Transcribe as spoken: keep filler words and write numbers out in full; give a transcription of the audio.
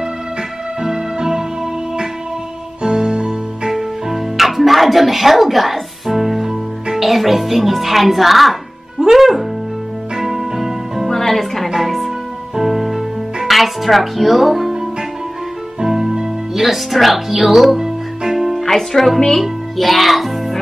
At Madame Helga's, everything is hands-on. Woo! Well, that is kind of nice. I stroke you. You stroke you. I stroke me? Yes.